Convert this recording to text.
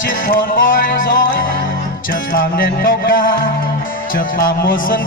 Chiếc hồn bối rối chợt làm nên câu ca, chợt làm mùa xuân.